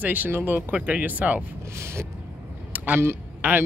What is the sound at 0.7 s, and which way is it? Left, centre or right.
Speech, right.